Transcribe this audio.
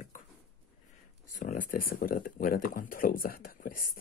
Ecco, sono la stessa, guardate, guardate quanto l'ho usata questa.